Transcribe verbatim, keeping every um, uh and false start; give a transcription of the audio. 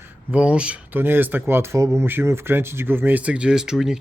Wąż to nie jest tak łatwo, bo musimy wkręcić go w miejsce, gdzie jest czujnik.